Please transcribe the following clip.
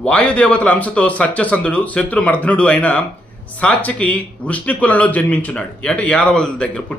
వాయుదేవతల అంశతో సత్యసంధుడు శత్రుమర్ధనుడు అయిన సాత్యకి వృష్ణికులంలో జన్మించున్నాడు. అంటే యాదవుల దగ్గర.